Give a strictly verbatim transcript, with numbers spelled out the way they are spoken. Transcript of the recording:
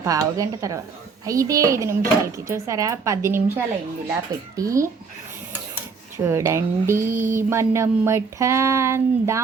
పావు గంట తర్వాత ఐదే ఐదు నిమిషాలకి చూసారా, పది నిమిషాలు అయింది ఇలా పెట్టి. చూడండి మన మటన్.